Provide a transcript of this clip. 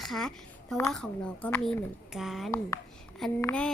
คะ เพราะว่าของน้องก็มีเหมือนกัน อันแรก